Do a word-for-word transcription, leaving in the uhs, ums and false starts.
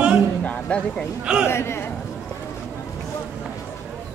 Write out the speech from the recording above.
Nggak ada sih kayaknya. Nggak ada.